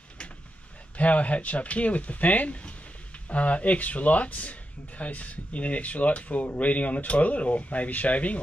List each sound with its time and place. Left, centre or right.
0.9 s speech: left